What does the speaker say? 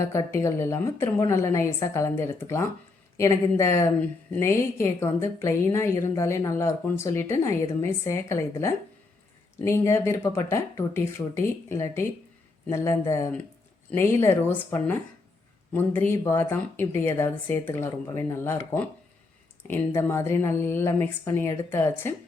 கட்டிகள் இல்லாமல் திரும்ப நல்லா நைஸாக கலந்து எடுத்துக்கலாம். எனக்கு இந்த நெய் கேக் வந்து ப்ளெயினாக இருந்தாலே நல்லாயிருக்கும்னு சொல்லிவிட்டு நான் எதுவுமே சேர்க்கலை இதில். நீங்கள் விருப்பப்பட்டால் டூட்டி ஃப்ரூட்டி இல்லாட்டி நல்லா இந்த நெய்யில் ரோஸ்ட் பண்ண முந்திரி, பாதாம் இப்படி ஏதாவது சேர்த்துக்கலாம், ரொம்பவே நல்லாயிருக்கும். இந்த மாதிரி நல்லா மிக்ஸ் பண்ணி எடுத்தாச்சு.